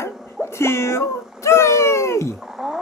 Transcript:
2, 3.